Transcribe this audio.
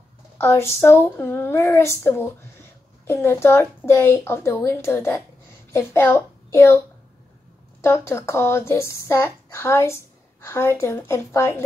Are so miserable in the dark day of the winter that they fell ill. Doctor called this sad hide them and find.